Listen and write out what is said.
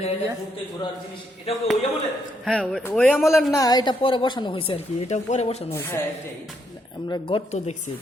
ঘুরতে ঘোরার জিনিস, এটাও কি ওই আমলের? হ্যাঁ, ওই আমলের না, এটা পরে বসানো হয়েছে আর কি, এটা পরে বসানো হয়েছে। হ্যাঁ, এটাই। আমরা গর্ত দেখছি।